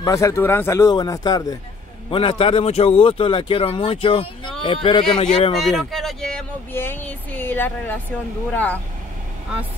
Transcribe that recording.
Va a ser tu gran saludo, buenas tardes. Buenas tardes, mucho gusto, la quiero mucho. No, espero que nos llevemos bien. Espero que lo llevemos bien y si la relación dura así.